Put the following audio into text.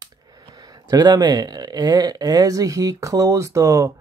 자, 그 다음에 as he closed the